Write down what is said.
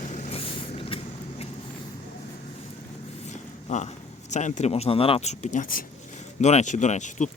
А, в центрі можна на ратушу піднятися. До речі, тут.